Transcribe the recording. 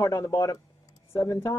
Heart on the bottom 7 times.